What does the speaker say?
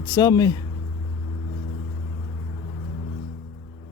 Самий.